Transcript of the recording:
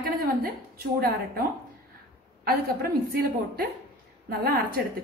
வந்து சூடாகட்டும். அதுக்கப்புறம் மிக்சியில் போட்டு நல்லா அரைச்சி எடுத்து.